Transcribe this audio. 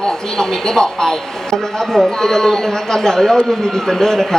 อย่างที่น้องมิกได้บอกไป นะครับผมอย่าลืมนะฮะกันแดด L'Oreal UV Defender นะครับ